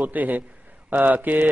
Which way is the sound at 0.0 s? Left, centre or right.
Right.